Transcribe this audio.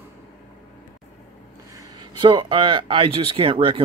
So I just can't recommend.